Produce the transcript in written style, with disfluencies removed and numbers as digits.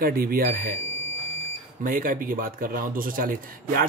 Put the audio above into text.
का DVR है। मैं एक IP की बात कर रहा हूँ, 240 यार।